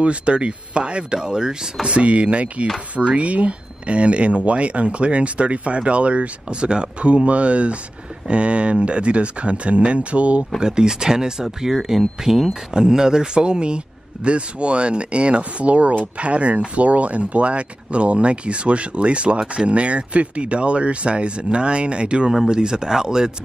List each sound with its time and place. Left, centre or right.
0.0 s speech: right
1.2 s speech: right
1.9 s speech: right
6.5 s speech: right
10.6 s speech: right